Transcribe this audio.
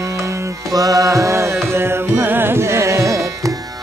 பாதமலர்.